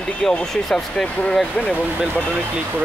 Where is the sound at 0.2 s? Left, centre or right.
Centre.